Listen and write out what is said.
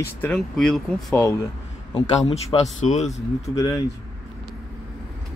Tranquilo, com folga. É um carro muito espaçoso, muito grande.